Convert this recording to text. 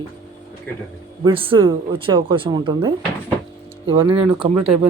Bits వచ్చే అవకాశం ఉంటుంది. ఇవన్నీ నేను కంప్లీట్ అయిపోయిన.